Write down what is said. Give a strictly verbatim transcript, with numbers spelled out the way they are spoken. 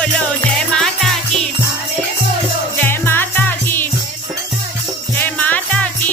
बोलो जय माता की, जय माता की, जय माता की।